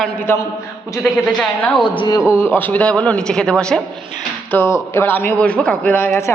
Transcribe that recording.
কারণ প্রীতম উঁচুতে খেতে চায় না, ও অসুবিধা হয় বলে ও নিচে খেতে বসে। তো এবার আমিও বসবো, কাকুকে দেওয়া গেছে।